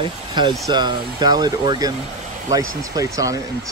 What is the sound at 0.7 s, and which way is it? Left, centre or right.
Speech, centre.